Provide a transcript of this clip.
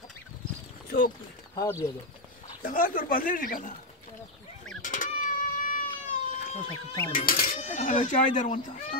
څوک؟ ها دی۔ دغه تر بدلېږي که نه؟ هغه چای در ونتا۔